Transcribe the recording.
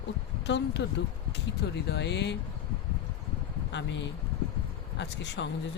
অত্যন্ত দুঃখিত হৃদয়ে আমি আজকে সংযোজন।